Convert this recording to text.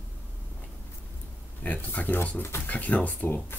書き直すと。